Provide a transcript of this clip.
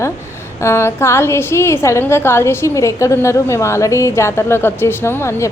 Call చేసి, సడన్గా call చేసి మీరు ఎక్కడున్నారు, మేము ఆల్రెడీ జాతరలోకి వచ్చేసినాం అని.